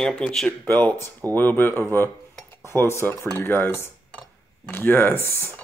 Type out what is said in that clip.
Championship belt. A little bit of a close-up for you guys. Yes.